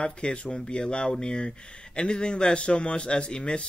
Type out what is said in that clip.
Kids won't be allowed near anything that so much as emits